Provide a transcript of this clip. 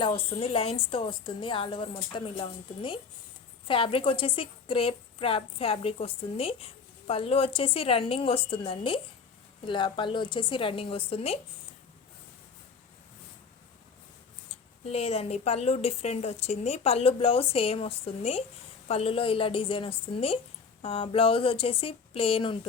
ఇలా వస్తుంది, లైన్స్తో వస్తుంది. ఆల్ ఓవర్ మొత్తం ఇలా ఉంటుంది. ఫ్యాబ్రిక్ వచ్చేసి క్రేప్ ఫ్యాబ్రిక్ వస్తుంది. పళ్ళు వచ్చేసి రన్నింగ్ వస్తుందండి. ఇలా పళ్ళు వచ్చేసి రన్నింగ్ వస్తుంది. లేదండి, పళ్ళు డిఫరెంట్ వచ్చింది. పళ్ళు బ్లౌజ్ సేమ్ వస్తుంది. పళ్ళులో ఇలా డిజైన్ వస్తుంది. బ్లౌజ్ వచ్చేసి ప్లెయిన్ ఉంటుంది.